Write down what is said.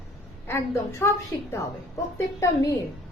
একদম সব শিখতে হবে প্রত্যেকটা মেয়ের।